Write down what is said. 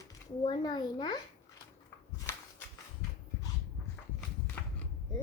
กลัวหน่อยนะ